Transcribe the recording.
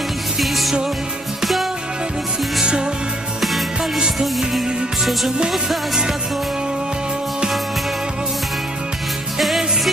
Ξενυχτήσω κι αν με μεθύσω, πάλι στο ύψος μου θα σταθώ. Εσύ.